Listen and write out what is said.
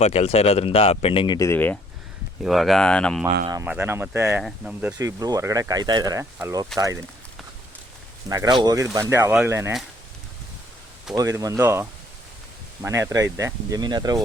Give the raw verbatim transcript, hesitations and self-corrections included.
ಕೆಲಸ ಇರೋದ್ರಿಂದ ಪೆಂಡಿಂಗ್ ಇಟ್ಟಿದ್ದೀವಿ. ಇವಾಗ ನಮ್ಮ ಮದನ ಮತ್ತು ನಮ್ಮ ದರ್ಶು ಇಬ್ಬರು ಹೊರಗಡೆ ಕಾಯ್ತಾ ಇದ್ದಾರೆ, ಅಲ್ಲಿ ಹೋಗ್ತಾ ಇದ್ದೀನಿ. ನಗರ ಹೋಗಿದ್ದು ಬಂದೆ ಆವಾಗಲೇ. ಹೋಗಿದ್ದು ಬಂದು ಮನೆ ಹತ್ರ ಇದ್ದೆ, ಜಮೀನು ಹತ್ರ.